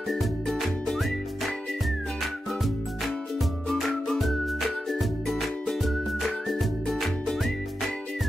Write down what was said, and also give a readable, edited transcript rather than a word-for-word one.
(no speech)